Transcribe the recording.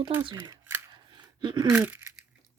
쏟아져요.